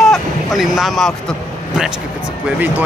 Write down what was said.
Нали, най-малката пречка, като се появи, той.